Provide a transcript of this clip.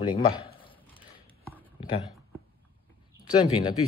50吧。你看，正品的必。